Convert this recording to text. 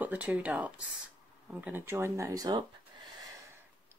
Put the two dots. I'm going to join those up.